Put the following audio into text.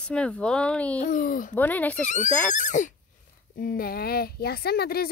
Jsme volní. Bonnie, nechceš utéct? Ne, já jsem.